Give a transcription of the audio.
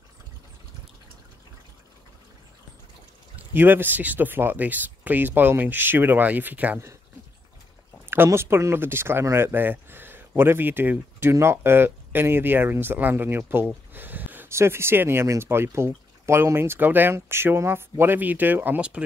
You ever see stuff like this, please by all means shoo it away if you can. I must put another disclaimer out there. Whatever you do, do not hurt any of the herrings that land on your pool. So if you see any herrings by your pool, by all means go down, shoo them off. Whatever you do, I must put